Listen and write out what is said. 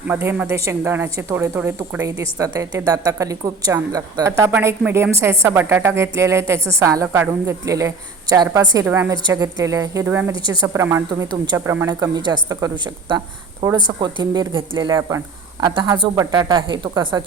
मध्ये मध्ये शेंगदाण्याचे थोडे थोडे तुकडेही दिसतात आहे, ते दाताखाली खूप छान लागतात. आता आपण एक मीडियम साईजचा बटाटा घेतलेला आहे, त्याचं सालं काढून घेतलेलं आहे. 4-5 हिरव्या मिरच्या घेतलेल्या आहे. हिरव्या मिरचीचं प्रमाण तुम्ही तुमच्याप्रमाणे कमी जास्त करू शकता. थोडंसं कोथिंबीर घेतलेलं आहे आपण. आता हा जो बटाटा आहे तो कसा